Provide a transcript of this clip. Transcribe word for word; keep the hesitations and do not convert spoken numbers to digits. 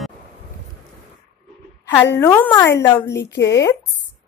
Hello my lovely kids.